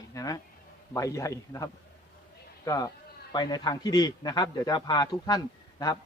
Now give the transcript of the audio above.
เห็นไหม ใบใหญ่นะครับ ก็ไปในทางที่ดีนะครับ เดี๋ยวจะพาทุกท่านนะครับ